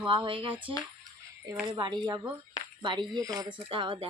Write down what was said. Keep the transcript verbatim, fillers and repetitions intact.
ধোয়া হয়ে গেছে, এবারে বাড়ি যাব। বাড়ি গিয়ে তোমাদের সাথে আবার দেখা।